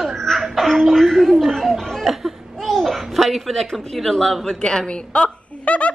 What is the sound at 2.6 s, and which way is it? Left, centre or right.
A child's voice, centre.